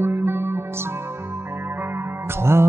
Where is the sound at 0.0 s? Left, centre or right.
Right.